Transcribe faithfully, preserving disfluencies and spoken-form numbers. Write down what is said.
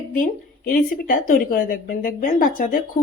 একদিন এই রেসিপিটা তৈরি করে দেখবেন, দেখবেন বাচ্চাদের খুব।